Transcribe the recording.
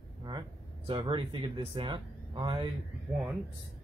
Alright, so I've already figured this out. I want